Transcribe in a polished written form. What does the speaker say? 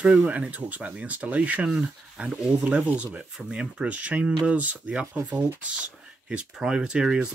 Through, and it talks about the installation and all the levels of it, from the Emperor's chambers, the upper vaults, his private areas.